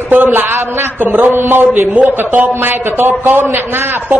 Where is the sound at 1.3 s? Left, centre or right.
Right.